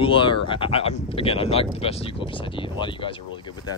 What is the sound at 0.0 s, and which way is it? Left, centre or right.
Speech, centre.